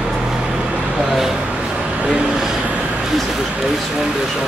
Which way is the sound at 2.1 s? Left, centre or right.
Centre.